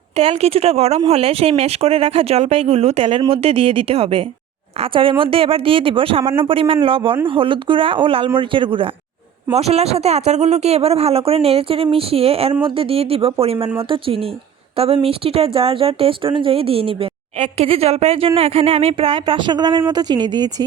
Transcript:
তেল কিছুটা গরম হলে সেই ম্যাশ করে রাখা জলপাইগুলো তেলের মধ্যে দিয়ে দিতে হবে। আচারের মধ্যে এবার দিয়ে দিব সামান্য পরিমাণ লবণ, হলুদ গুঁড়া ও লাল মরিচের গুঁড়া। মশলার সাথে আচারগুলোকে এবার ভালো করে নেড়েচেড়ে মিশিয়ে এর মধ্যে দিয়ে দিব পরিমাণ মতো চিনি। তবে মিষ্টিটা যার যার টেস্ট অনুযায়ী দিয়ে নেবেন। 1 কেজি জলপাইয়ের জন্য এখানে আমি প্রায় 500 গ্রামের মতো চিনি দিয়েছি।